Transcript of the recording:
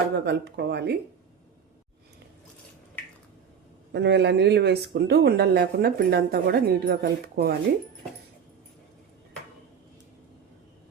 బాగా కలుపుకోవాలి. మనం ఇలా నీళ్ళు వేసుకుంటూ ఉండలు లేకుండా పిండి అంతా కూడా నీట్గా కలుపుకోవాలి.